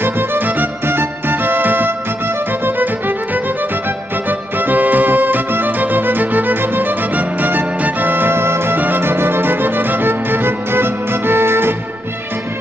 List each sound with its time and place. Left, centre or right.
0.0 s music: right
4.3 s music: right